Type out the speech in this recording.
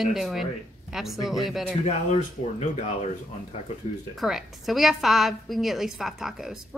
Doing. Right. Absolutely better. $2 or no dollars on Taco Tuesday. Correct. So we got 5. We can get at least 5 tacos.